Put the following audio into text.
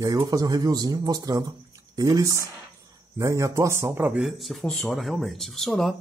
E aí eu vou fazer um reviewzinho mostrando eles, né, em atuação para ver se funciona realmente. Se funcionar,